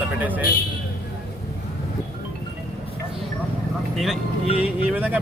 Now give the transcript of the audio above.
పెట్టేసి ఈ విధంగా.